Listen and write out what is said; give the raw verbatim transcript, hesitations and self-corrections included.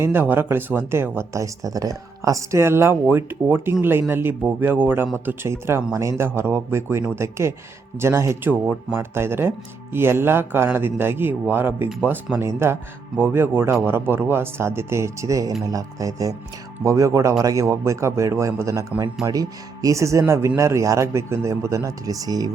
ಮನೆಯಿಂದ ಹೊರ ಕಳಿಸುವಂತೆ ಒತ್ತಾಯಿಸ್ತಾ ಇದ್ದಾರೆ. ಅಷ್ಟೇ ಅಲ್ಲ, ವೋಟ್ ವೋಟಿಂಗ್ ಲೈನಲ್ಲಿ ಭವ್ಯಗೌಡ ಮತ್ತು ಚೈತ್ರ ಮನೆಯಿಂದ ಹೊರ ಹೋಗಬೇಕು ಎನ್ನುವುದಕ್ಕೆ ಜನ ಹೆಚ್ಚು ವೋಟ್ ಮಾಡ್ತಾ ಇದ್ದಾರೆ. ಈ ಎಲ್ಲ ಕಾರಣದಿಂದಾಗಿ ವಾರ ಬಿಗ್ ಬಾಸ್ ಮನೆಯಿಂದ ಭವ್ಯಗೌಡ ಹೊರಬರುವ ಸಾಧ್ಯತೆ ಹೆಚ್ಚಿದೆ ಎನ್ನಲಾಗ್ತಾ ಇದೆ. ಭವ್ಯಗೌಡ ಹೊರಗೆ ಹೋಗಬೇಕಾ ಬೇಡವಾ ಎಂಬುದನ್ನು ಕಮೆಂಟ್ ಮಾಡಿ. ಈ ಸೀಸನ್ನ ವಿನ್ನರ್ ಯಾರಾಗಬೇಕು ಎಂದು ಎಂಬುದನ್ನು ತಿಳಿಸಿ.